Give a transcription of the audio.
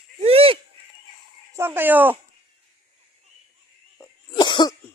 Eh! Saan kayo?